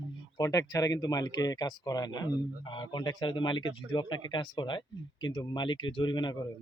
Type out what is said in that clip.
Contract ছাড়া কিন্তু মালিকে কাজ করায় না। আর কন্ট্রাক্ট ছাড়া যদি মালিকে যদিও আপনাকে কাজ করায়, কিন্তু মালিকের জরিমানা করে।